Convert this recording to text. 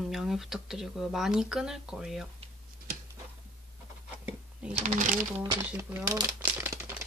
양해 부탁드리고요. 많이 끊을 거예요. 이 정도 넣어주시고요.